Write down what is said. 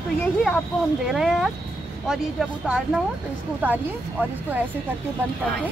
तो यही आपको हम दे रहे हैं आज। और ये जब उतारना हो तो इसको उतारिए और इसको ऐसे करके बंद करके।